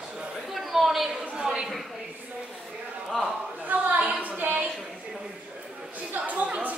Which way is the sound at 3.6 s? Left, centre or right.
Right.